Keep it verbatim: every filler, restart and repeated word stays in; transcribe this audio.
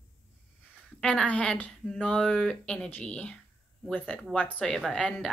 And I had no energy with it whatsoever. And